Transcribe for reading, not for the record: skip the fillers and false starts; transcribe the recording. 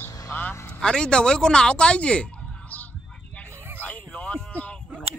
हाँ? अरे, दवाई को नाव काई छे? आई लोन।